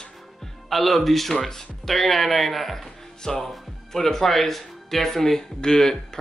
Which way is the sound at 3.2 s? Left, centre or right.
Centre.